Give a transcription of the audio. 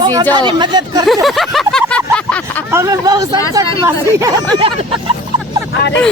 જો. મદદ કરજો, અમે બહુ સંકટમાં છીએ.